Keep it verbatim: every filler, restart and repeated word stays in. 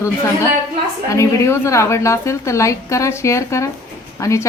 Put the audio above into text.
करून सांगा. आणि व्हिडिओ जर आवडला असेल तर लाईक करा, शेअर करा आणि.